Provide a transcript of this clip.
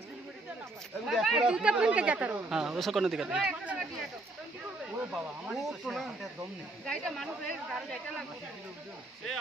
जूता पहन के जाता रहो। हाँ, वो सब कोनो दिक्कत नहीं।